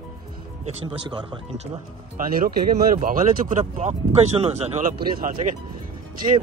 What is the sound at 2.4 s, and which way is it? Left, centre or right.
A man's voice, right.